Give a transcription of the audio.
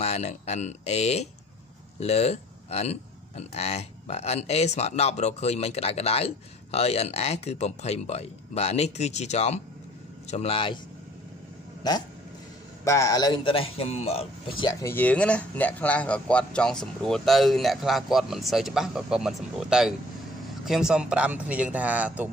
នឹង NA លើ NS បាទ NA ស្មើ10រកឃើញមិញក្តៅក្តៅហើយ NS គឺ28បាទនេះគឺជាចម្លើយណាបាទឥឡូវខ្ញុំទៅនេះខ្ញុំបញ្ជាក់គ្នាយើងណាអ្នកខ្លះក៏គាត់ចង់សម្រួលទៅអ្នកខ្លះគាត់មិនសូវច្បាស់ក៏គាត់មិនសម្រួលទៅខ្ញុំសូមផ្ដាំគ្នាយើងថាទោះ។